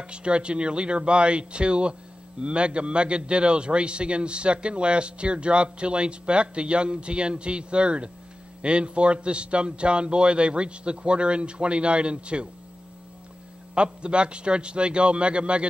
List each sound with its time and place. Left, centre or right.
0.0 s a man's voice: right
13.7 s a man's voice: right